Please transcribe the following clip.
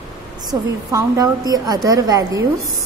So we found out the other values.